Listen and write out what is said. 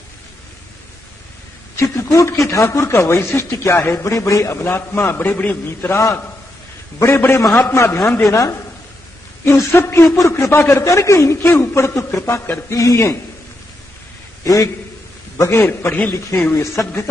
चित्रकूट के ठाकुर का वैशिष्ट्य क्या है? बड़े बड़े अबलात्मा, बड़े बड़े वीतराग, बड़े बड़े महात्मा, ध्यान देना, इन सब के ऊपर कृपा करते हैं कि इनके ऊपर तो कृपा करती ही है। एक बगैर पढ़े लिखे हुए सभ्यता।